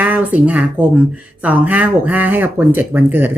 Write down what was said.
9 สิงหาคม 2565 ให้กับคน 7 วันเกิด